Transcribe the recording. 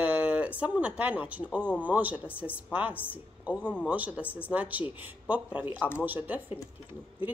Samo na taj način ovo može da se spasi, ovo može da se, znači, popravi, a može definitivno. Vidite.